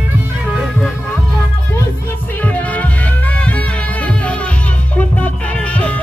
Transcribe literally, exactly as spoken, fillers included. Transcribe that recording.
Ku.